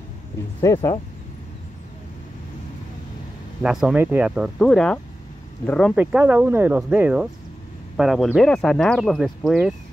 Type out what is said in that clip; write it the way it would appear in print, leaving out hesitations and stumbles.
Princesa, la somete a tortura, le rompe cada uno de los dedos para volver a sanarlos después.